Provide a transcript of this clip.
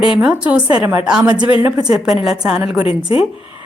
ఏమో చూసారన్నమాట. ఆ మధ్య వెళ్ళినప్పుడు చెప్పాను ఇలా ఛానల్ గురించి.